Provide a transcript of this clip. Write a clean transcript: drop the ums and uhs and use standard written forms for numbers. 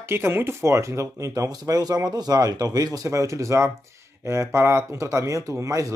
Enxaqueca muito forte, então você vai usar uma dosagem. Talvez você vai utilizar para um tratamento mais